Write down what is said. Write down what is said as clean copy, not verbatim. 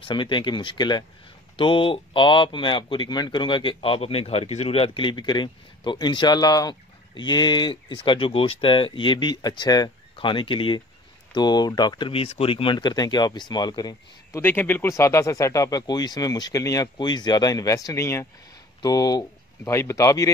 समझते हैं कि मुश्किल है, तो आप, मैं आपको रिकमेंड करूंगा कि आप अपने घर की ज़रूरियात के लिए भी करें। तो इंशाअल्लाह ये इसका जो गोश्त है ये भी अच्छा है खाने के लिए, तो डॉक्टर भी इसको रिकमेंड करते हैं कि आप इस्तेमाल करें। तो देखें बिल्कुल सादा सा सेटअप है, कोई इसमें मुश्किल नहीं है, कोई ज़्यादा इन्वेस्ट नहीं है। तो भाई बता भी रहे।